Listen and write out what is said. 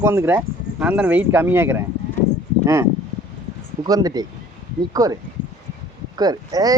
உட்காந்துக்கிறேன். நான் தானே வெயிட் கம்மியாகிறேன். ஆ உட்காந்துட்டே நிக்கோரு உட்காரு.